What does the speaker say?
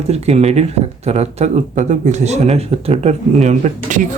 কি middle factor অর্থাৎ উৎপাদক বিশ্লেষণের সূত্রটার নিয়মটা ঠিক।